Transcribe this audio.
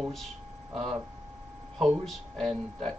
hose, and that